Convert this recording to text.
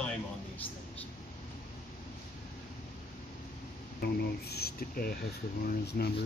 Time on these things. I don't know Husqvarna's number.